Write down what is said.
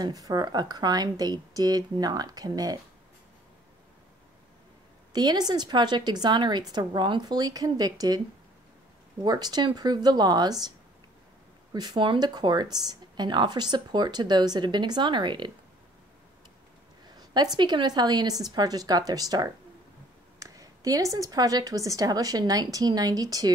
For a crime they did not commit. The Innocence Project exonerates the wrongfully convicted, works to improve the laws, reform the courts, and offers support to those that have been exonerated. Let's begin with how the Innocence Project got their start. The Innocence Project was established in 1992.